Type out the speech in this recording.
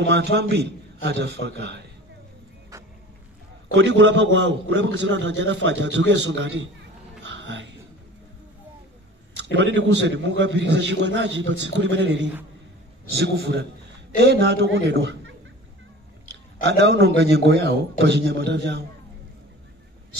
Koma anthu ambiri atafa kale. Kodi kulapa kwawo kudapangitsa kuti anthu aja adafa aja adzukenso ngati? Ayi. Ndimati ndikuwuzeni, mukapitiriza chibwanachi pa tsiku limene lilili zikuvutani. Ena atokondedwa adawononga nyengo yawo pa chinyamata chawo.